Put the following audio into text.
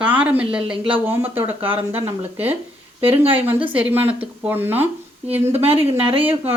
காரம் இல்லை இல்லைங்களா, ஓமத்தோட காரம் தான் நம்மளுக்கு. பெருங்காயம் வந்து செரிமானத்துக்கு போடணும். இந்த மாதிரி நிறைய.